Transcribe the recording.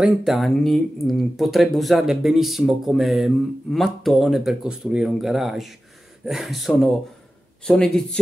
30 anni, potrebbe usarle benissimo come mattone per costruire un garage. Sono edizioni.